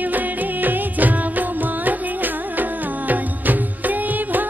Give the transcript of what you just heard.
દેવળે જાવો મારે આજ. જય.